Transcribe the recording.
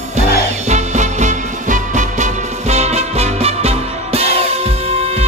(no speech)